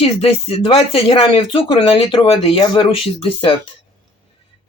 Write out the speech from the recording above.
60, 20 грамів цукру на літр води. Я беру 60.